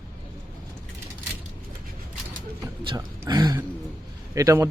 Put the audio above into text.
আচ্ছা, এটার মধ্যে।